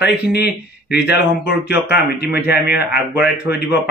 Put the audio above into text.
আটাইখিনি ৰিজাল্ট সম্পৰ্কীয় কাম ইতিমধ্যে আমি আগবঢ়াই থৈ দিব।